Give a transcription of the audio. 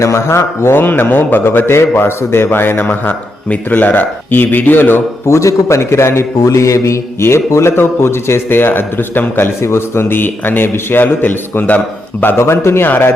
నమః. ఓం నమో భగవతే వాసుదేవాయ నమః. మిత్రులారా, ఈ వీడియోలో పూజకు పనికిరాని పూలు ఏవి, ఏ పూలతో పూజ చేస్తే అదృష్టం కలిసి వస్తుంది అనే విషయాలు తెలుసుకుందాం. భగవంతుని.